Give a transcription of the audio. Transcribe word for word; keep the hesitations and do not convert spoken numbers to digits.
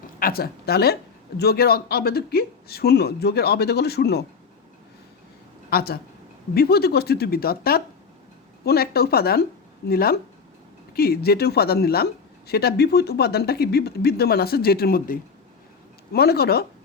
আচ্ছা, তাহলে যোগের অ- অবেদক কি? শূন্য। যোগের অবেদক হলো শূন্য। আচ্ছা, বিপরীত অস্তিত্ববিদ্যা, অর্থাৎ কোন একটা উপাদান নিলাম কি, যেটা উপাদান নিলাম, সেটা বিপরীত উপাদানটা কি বিদ্যমান আছে জেটের মধ্যে। মনে করো।